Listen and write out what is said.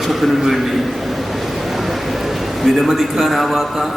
ത്തിനും വേണ്ടി വിലമതിക്കാനാവാത്ത.